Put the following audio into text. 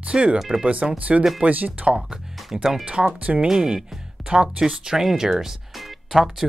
To, a preposição to depois de talk. Então, talk to me, talk to strangers, talk to.